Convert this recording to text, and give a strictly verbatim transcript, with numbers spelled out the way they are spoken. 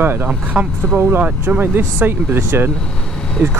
I'm comfortable, like, do you know what I mean? This seating position is